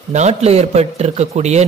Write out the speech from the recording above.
நாட்டில் ஏற்பட்டிருக்கக்கூடிய